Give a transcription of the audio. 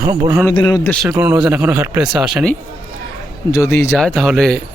বোরহানউদ্দিনের উদ্দেশ্যে কোনো নৌযান এখনও ঘাট প্লেসে আসেনি। যদি যায় তাহলে